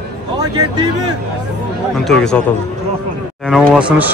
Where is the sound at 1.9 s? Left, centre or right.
Centre.